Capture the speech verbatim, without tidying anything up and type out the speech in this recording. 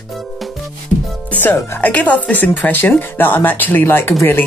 So I give off this impression that I'm actually like really